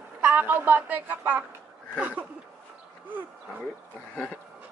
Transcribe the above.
Takaw butter ka pa. Hungry?